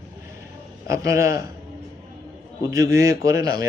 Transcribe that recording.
আপনারা উদ্যোগী হয়ে করেন। আমি।